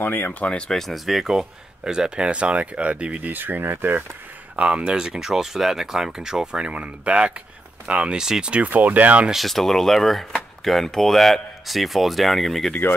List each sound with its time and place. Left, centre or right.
0.0 s speech: left
0.4 s speech: left
0.7 s speech: centre; by 4.0 s right
4.6 s speech: right
8.6 s speech: right
9.3 s speech: centre